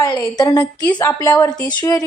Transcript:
पाळले तर नक्कीच आपल्यावरती श्रीहरी.